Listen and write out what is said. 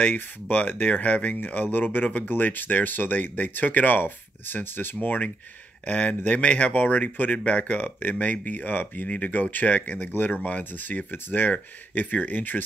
Safe, but they're having a little bit of a glitch there, so they took it off since this morning, and they may have already put it back up. It may be up. You need to go check in the Glittermines and see if it's there if you're interested.